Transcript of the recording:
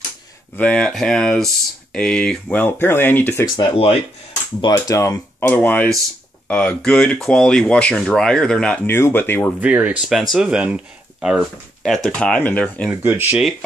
that has a, well, apparently I need to fix that light, but otherwise, good quality washer and dryer. They're not new, but they were very expensive and are at their time, and they're in good shape.